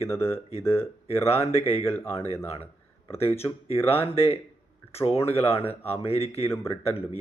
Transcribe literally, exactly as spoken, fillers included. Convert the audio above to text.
ഇത് ഇറാന്റെ കൈകൾ ആണ് എന്നാണ്. പ്രത്യേകിച്ചും ഇറാന്റെ ഡ്രോണുകളാണ് അമേരിക്കയിലും ബ്രിട്ടനിലും.